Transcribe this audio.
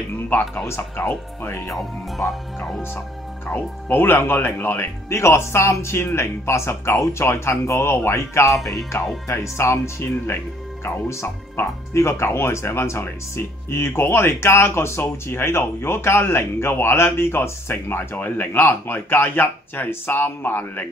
599，我哋有599，補兩個零落嚟，呢個3089再褪嗰個位加俾九，即係3098。呢個九我哋寫翻上嚟先。如果我哋加個數字喺度，如果加零嘅話咧，呢個乘埋就係零啦。我哋加一，即係30,000。